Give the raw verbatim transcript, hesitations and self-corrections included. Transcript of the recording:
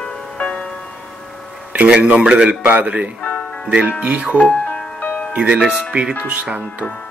En el nombre del Padre, del Hijo y del Espíritu Santo.